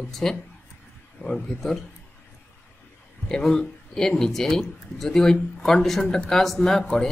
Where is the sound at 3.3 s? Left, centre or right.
Centre.